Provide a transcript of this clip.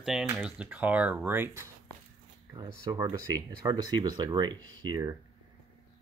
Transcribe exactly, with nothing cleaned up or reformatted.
Thing, there's the car right. God, it's so hard to see. It's hard to see, but it's like right here.